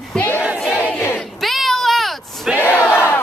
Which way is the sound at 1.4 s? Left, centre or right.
Centre.